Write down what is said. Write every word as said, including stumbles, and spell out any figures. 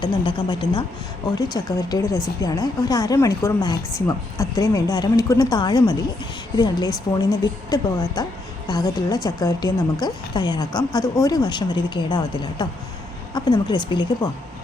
പെട്ടെന്ന് ഉണ്ടാക്കാൻ പറ്റുന്ന ഒരു ചക്കവരട്ടിയുടെ റെസിപ്പിയാണ്. ഒരു അരമണിക്കൂർ മാക്സിമം അത്രയും വേണ്ട, അരമണിക്കൂറിന് താഴെ മതി. ഇത് കണ്ടില്ലേ, സ്പൂണിൽ നിന്ന് വിട്ടു പോകാത്ത പാകത്തിലുള്ള ചക്കവരട്ടിയെ നമുക്ക് തയ്യാറാക്കാം. അത് ഒരു വർഷം വരെ ഇത് കേടാവത്തില്ല കേട്ടോ. അപ്പോൾ നമുക്ക് റെസിപ്പിയിലേക്ക് പോകാം.